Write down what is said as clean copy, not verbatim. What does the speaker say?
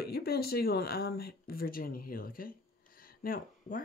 You're Ben Siegel and I'm Virginia Hill, okay? Now, why